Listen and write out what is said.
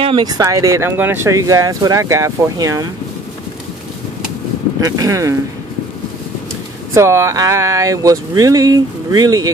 I'm excited. I'm going to show you guys what I got for him. So I was really, really